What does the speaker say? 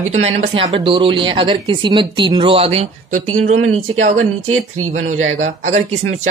अभी तो मैंने बस यहाँ पर 2 रो लिए हैं, अगर किसी में 3 रो आ गई तो 3 रो में नीचे क्या होगा, नीचे 3 1 हो जाएगा। अगर किसी में